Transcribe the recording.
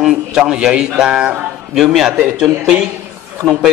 ចង់និយាយថាយើងមានអតិថិជន2ក្នុងពេល។